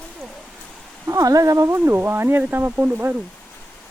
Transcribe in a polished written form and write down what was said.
Ha lah, taman pondok. Ha, ni ada taman pondok baru.